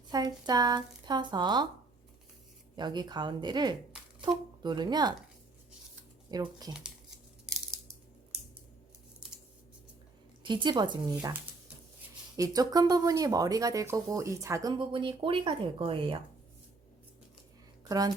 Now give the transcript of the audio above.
살짝 펴서 여기 가운데를 톡 누르면 이렇게 뒤집어집니다. 이쪽 큰 부분이 머리가 될 거고 이 작은 부분이 꼬리가 될 거예요. 그런